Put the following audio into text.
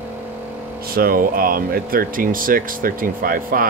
So at 13.6, 13.55,